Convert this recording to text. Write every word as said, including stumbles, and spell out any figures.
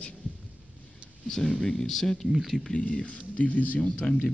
zéro virgule sept multiplié في division time.